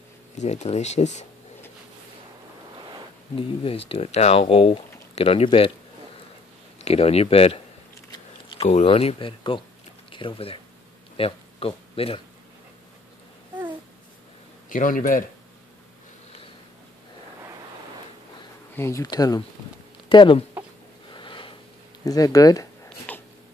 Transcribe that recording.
Is that delicious? What do you guys doing? Now go. Get on your bed. Get on your bed. Go on your bed. Go. Get over there. Now, go. Lay down. Get on your bed. Hey, you tell him. Tell him. Is that good?